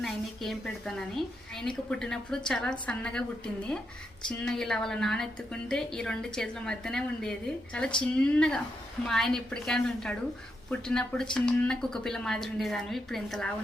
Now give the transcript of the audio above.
నైనికి ఏం పెడతానని. నైనికి పుట్టినప్పుడు చాలా సన్నగా పుట్టింది. చిన్నగా ఇలా వాళ్ళ నాన్న ఎత్తుకుంటే ఈ రెండు చేతుల మధ్యనే ఉండేది, చాలా చిన్నగా. మా ఆయన ఇప్పటికే అంటుంటాడు, పుట్టినప్పుడు చిన్న కుక్కపిల్ల మాదిరి ఉండేదాన్ని, ఇప్పుడు ఎంత లావు.